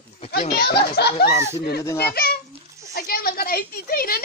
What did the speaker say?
A keng, a lam thim na dinga. A keng la kan ei ti thei na.